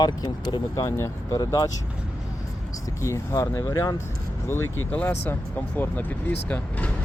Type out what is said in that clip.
Паркінг, перемикання передач. Ось такий гарний варіант. Великі колеса, комфортна підвіска.